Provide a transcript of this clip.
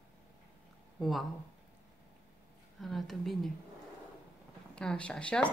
Wow! Arată bine. Așa, și asta.